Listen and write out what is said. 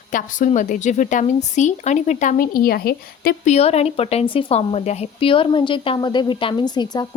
कॅप्सूलमध्ये जे vitamin C आणि व्हिटॅमिन ई आहे ते प्युअर आणि पोटेन्सी फॉर्ममध्ये आहे. प्युअर म्हणजे त्यामध्ये व्हिटॅमिन सीचा.